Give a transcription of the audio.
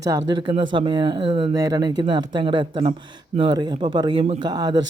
Charge എടുക്കുന്ന സമയം നേരമാണ്, എനിക്ക് നേരത്തെ അങ്ങോട്ട് എത്തണം എന്ന് പറയും. അപ്പോൾ പറയും ആദർശ്.